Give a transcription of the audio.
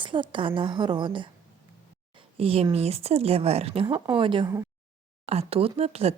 Та нагороди. Є місце для верхнього одягу. А тут ми плетемо.